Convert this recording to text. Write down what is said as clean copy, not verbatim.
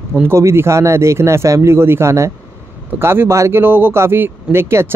उनको भी दिखाना है, देखना है, फैमिली को दिखाना है। तो काफ़ी बाहर के लोगों को काफ़ी देख के अच्छा।